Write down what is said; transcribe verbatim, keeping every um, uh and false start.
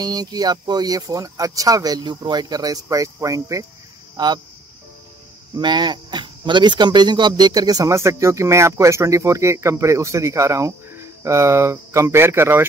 नहीं है कि आपको ये फ़ोन अच्छा वैल्यू प्रोवाइड कर रहा है इस प्राइस पॉइंट पे। आप मैं मतलब इस कंपैरिजन को आप देख करके समझ सकते हो कि मैं आपको S twenty four के कंपेयर उससे दिखा रहा हूँ, कंपेयर कर रहा हूँ।